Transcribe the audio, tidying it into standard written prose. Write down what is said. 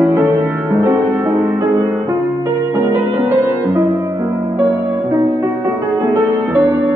(no speech)